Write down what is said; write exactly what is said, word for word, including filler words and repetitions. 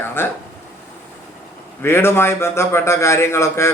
വീടുമായി ബന്ധപ്പെട്ട കാര്യങ്ങളൊക്കെ.